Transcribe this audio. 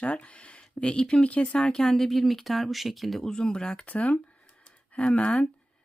Ve ipimi keserken de bir miktar bu şekilde uzun bıraktım. Hemen.